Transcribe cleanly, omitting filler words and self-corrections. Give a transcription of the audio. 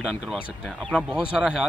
Done करवा सकते हैं। अपना बहुत सारा ख्याल।